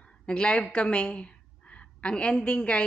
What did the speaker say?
Nag-live kami. Ang ending, guys,